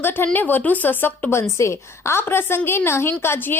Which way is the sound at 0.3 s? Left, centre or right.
Left.